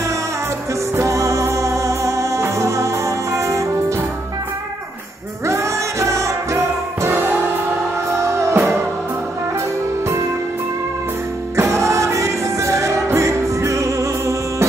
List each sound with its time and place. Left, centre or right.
0.9 s music: right
5.5 s music: right
8.2 s music: right
11.5 s music: right